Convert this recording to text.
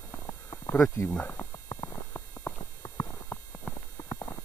Противно.